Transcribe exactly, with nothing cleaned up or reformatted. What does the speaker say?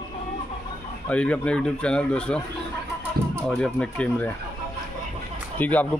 और ये भी अपने यूट्यूब चैनल दोस्तों, और ये अपने कैमरे हैं, ठीक है। आपको।